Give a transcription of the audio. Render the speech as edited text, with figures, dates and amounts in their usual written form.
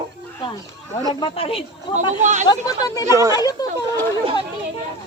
Oh, nagmatalit. Wag mo to nilalayo to. Yung mantika.